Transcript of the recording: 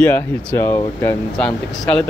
Ya, hijau dan cantik sekali.